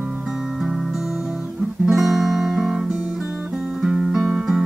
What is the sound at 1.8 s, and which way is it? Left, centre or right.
Guitar, centre.